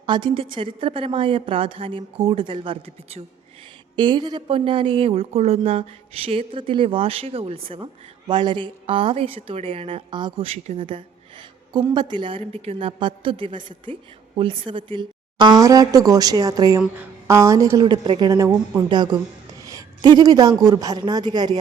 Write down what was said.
അതിന്റെ ചരിത്രപരമായ പ്രാധാന്യം കൂടുതൽ വർദ്ധിപ്പിച്ചു. ഏഴര പൊന്നാനയെ ഉൾക്കൊള്ളുന്ന ക്ഷേത്രത്തിലെ വാർഷിക ഉത്സവം വളരെ ആവേശത്തോടെയാണ് ആഘോഷിക്കുന്നത്. കുംഭത്തിലാരംഭിക്കുന്ന 10 ദിവസത്തെ ഉത്സവത്തിൽ ആറാട്ട് ഘോഷയാത്രയും ആനകളുടെ പ്രകടനവും ഉണ്ടാകും. തിരുവിതാംകൂർ ഭരണാധികാരിയായ.